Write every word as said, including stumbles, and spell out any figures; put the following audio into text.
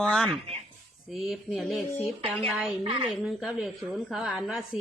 อม สิบเนี่ยเลขสิบจำไว้มีเลขหนึ่งกับเลขศูนย์เขาอ่านว่าสิบ.